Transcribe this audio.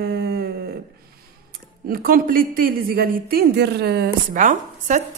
ن compléter les égalités، ندير 7 7.